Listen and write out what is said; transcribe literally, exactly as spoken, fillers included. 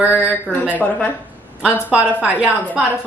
Work or like Spotify. On Spotify. Yeah, on Yeah. Spotify.